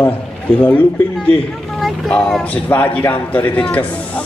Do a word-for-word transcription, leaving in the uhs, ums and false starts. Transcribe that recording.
Tyhle lupinky. A předvádí nám tady teďka.